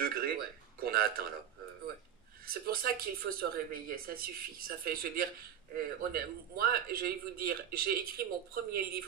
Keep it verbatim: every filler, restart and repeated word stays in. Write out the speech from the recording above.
Degré Ouais. qu'on a atteint là. Euh, Ouais. C'est pour ça qu'il faut se réveiller, ça suffit. Ça fait, je veux dire, euh, on est, moi, je vais vous dire, j'ai écrit mon premier livre.